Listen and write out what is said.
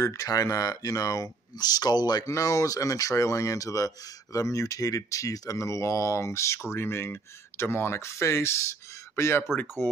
Kind of, you know, skull-like nose, and then trailing into the mutated teeth and the long, screaming, demonic face. But yeah, pretty cool.